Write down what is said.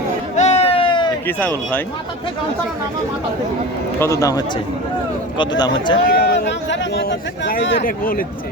কি ছাগল ভাই? কত দাম হচ্ছে? কত দাম হচ্ছে?